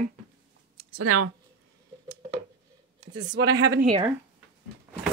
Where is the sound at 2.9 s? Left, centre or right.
Centre.